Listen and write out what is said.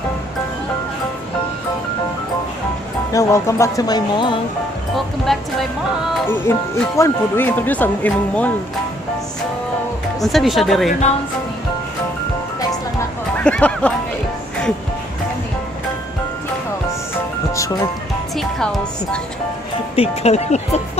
Now, welcome back to my mall. Welcome back to my mall. Ikuan po, introduce ang imong mall. So, unsa di siya dire? Pronounce ni. Text lang nako. Okay. Kani. Teakhouse. What's wrong? Teakhouse. Tikal.